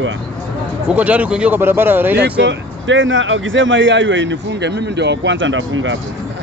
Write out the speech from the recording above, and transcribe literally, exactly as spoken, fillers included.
Uko tayari kuingia kwa barabara Raila Niko akisema? Tena akisema hii highway nifunge, mimi ndio wa kwanza ndafunga hapo.